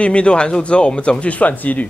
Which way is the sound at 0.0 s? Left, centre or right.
Left.